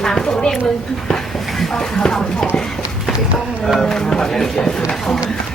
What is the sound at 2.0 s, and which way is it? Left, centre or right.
Speech, centre.